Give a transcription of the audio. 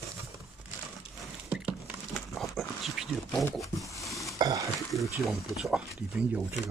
好，GPD 的包裹啊，还是一如既往的不错啊，里边有这个。